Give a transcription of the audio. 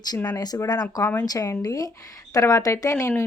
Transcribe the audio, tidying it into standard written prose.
అనేసి కూడా నాకు కామెంట్ చేయండి. తర్వాత అయితే నేను.